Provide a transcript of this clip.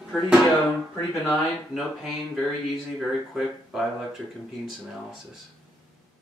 Pretty benign, no pain, very easy, very quick bioelectric impedance analysis.